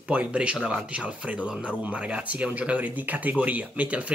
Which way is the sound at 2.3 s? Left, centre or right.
Centre.